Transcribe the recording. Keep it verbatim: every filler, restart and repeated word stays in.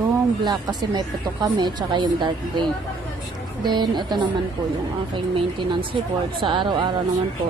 Yung black kasi may putok kami, tsaka yung dark gray. Then, ito naman po yung aking maintenance report. Sa araw-araw naman po.